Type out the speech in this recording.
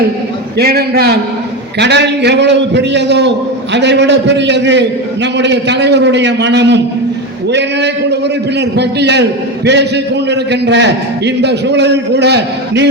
ஏனென்றால் கடல் எவ்வளவு பெரியதோ அதைவிட பெரியது நம்முடைய தலைவருடைய மனமும். உயர்நிலைக்குழு உறுப்பினர் பட்டியல் பேசிக் கொண்டிருக்கின்ற இந்த சூழலில் கூட நீ.